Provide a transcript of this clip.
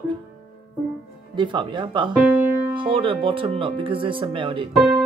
Lift up, yeah, but hold the bottom note because there's a melody.